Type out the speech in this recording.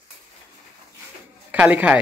ଖାଲି ଖାଏ।